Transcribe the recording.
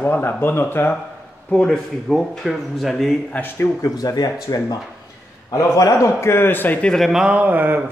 La bonne hauteur pour le frigo que vous allez acheter ou que vous avez actuellement. Alors voilà, donc ça a été vraiment